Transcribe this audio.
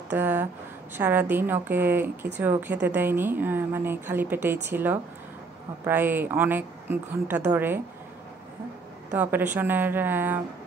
সারাদিন ওকে কিছু খেতে দেয়নি, মানে খালি পেটেই ছিল প্রায় অনেক ঘন্টা ধরে। তো অপারেশনের।